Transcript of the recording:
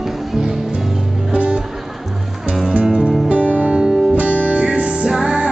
It's